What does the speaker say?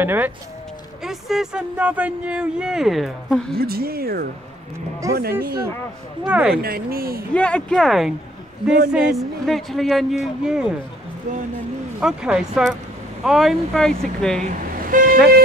Minute. Is this another new year? Good year. Bonne année. Wait. Bonne année. Yet again, this is literally a new year. Bonne année. Okay, so I'm basically, let's